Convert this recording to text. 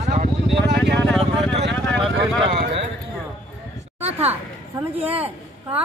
था, समझिए।